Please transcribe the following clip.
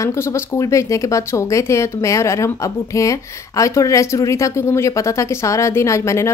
को सुबह स्कूल भेजने के बाद सो गए थे, तो मैं और अरहम अब उठे हैं। आज थोड़ा रेस्ट ज़रूरी था क्योंकि मुझे पता था कि सारा दिन आज मैंने ना।